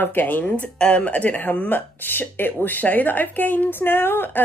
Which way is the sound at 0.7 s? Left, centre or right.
Centre.